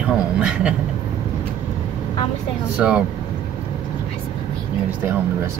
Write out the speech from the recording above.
Home. I'm gonna stay home. So you're gonna stay home the rest.